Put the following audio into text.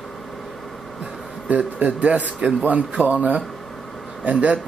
A desk in one corner, and that